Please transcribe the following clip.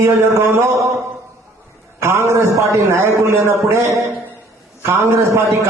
నియోజకవర్గంలో కాంగ్రెస్ పార్టీ నాయకులు లేనప్పుడే కాంగ్రెస్ పార్టీ.